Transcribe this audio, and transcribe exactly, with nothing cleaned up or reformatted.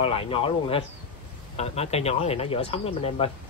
Lại nhỏ luôn ha. À, mấy cây nhỏ này nó dở sống lắm anh em ơi.